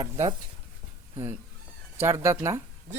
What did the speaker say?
দাঁত, 4 দাঁত না?